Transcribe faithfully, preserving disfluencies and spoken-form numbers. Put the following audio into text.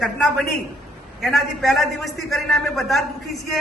ઘટના બની એનાથી પહેલા દિવસથી કરીને અમે બધા જ દુઃખી છીએ.